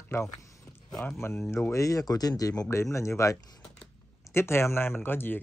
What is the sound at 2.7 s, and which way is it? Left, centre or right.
Speech, left.